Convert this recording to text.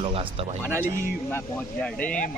लोग आज तबाही। फाइनली मैं पहुंच गया डैम।